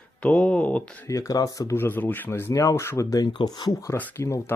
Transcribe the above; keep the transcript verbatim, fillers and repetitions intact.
То от якраз це дуже зручно. Зняв швиденько, фух, розкинув там.